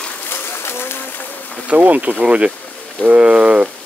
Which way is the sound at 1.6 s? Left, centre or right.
Right.